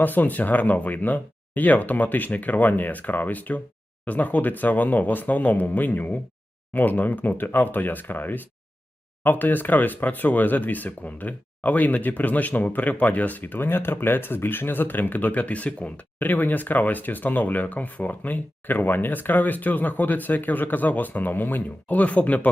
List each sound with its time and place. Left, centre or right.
0.0 s speech: left